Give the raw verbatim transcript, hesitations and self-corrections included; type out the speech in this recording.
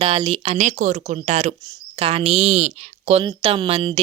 అనే కోరుకుంటారు. కానీ కొంతమంది.